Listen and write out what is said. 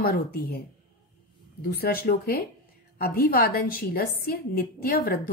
अमर होती है। दूसरा श्लोक है, अभिवादनशीलस्य नित्य।